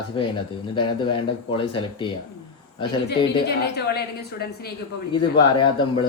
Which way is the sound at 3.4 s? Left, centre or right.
Left.